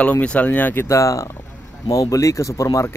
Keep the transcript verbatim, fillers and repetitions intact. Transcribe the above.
Kalau misalnya kita mau beli ke supermarket.